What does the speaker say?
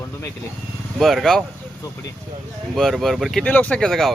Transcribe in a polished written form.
बंडू मेकले. बर, गाव? चोपडी. बर बर बर किती लोकसंख्येचं गाव?